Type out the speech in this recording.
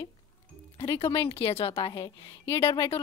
Recommend किया जाता है। ये।